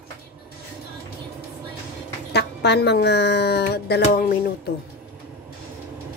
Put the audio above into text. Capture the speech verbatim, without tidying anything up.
Takpan mga dalawang minuto.